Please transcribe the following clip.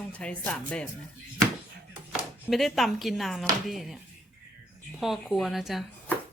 ต้องใช้สามแบบนะ ไม่ได้ตำกินนานแล้วไม่ได้เนี่ย พ่อครัวนะจ๊ะ